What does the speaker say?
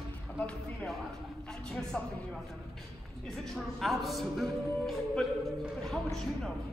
About the female, I can't stop thinking about them. Is it true? Absolutely. But how would you know?